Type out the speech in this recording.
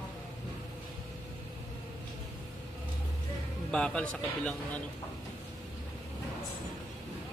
Bakal sa kabilang ano.